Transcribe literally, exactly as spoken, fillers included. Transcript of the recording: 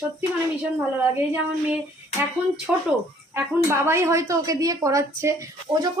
সত্যি মানে ভীষণ ভালো লাগে। এই যে আমার মেয়ে এখন ছোট, এখন বাবাই হয়তো ওকে দিয়ে করাচ্ছে, ও যখন।